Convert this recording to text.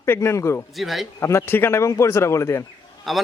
Pregnant গরু। জি ভাই। আপনার ঠিকানা এবং পরিচয়টা বলে দিন। আমার।